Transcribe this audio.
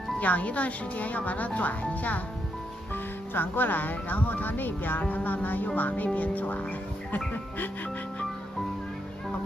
养一段时间要把它转一下，转过来，然后它那边它慢慢又往那边转。好。